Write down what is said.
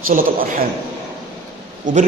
صلة الأرحام وبر.